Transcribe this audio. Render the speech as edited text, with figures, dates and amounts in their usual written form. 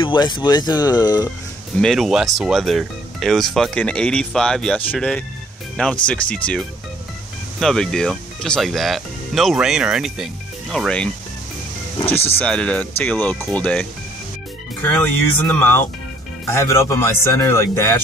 Midwest weather. Midwest weather. It was fucking 85 yesterday. Now it's 62. No big deal. Just like that. No rain or anything. No rain. Just decided to take a little cool day. I'm currently using the mount. I have it up on my center like dash.